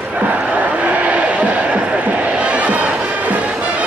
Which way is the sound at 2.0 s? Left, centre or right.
Right.